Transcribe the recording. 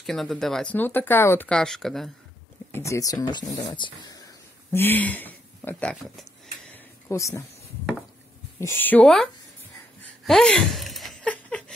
Надо давать. Ну, такая вот кашка, да. И детям можно давать. Вот так вот. Вкусно. Еще?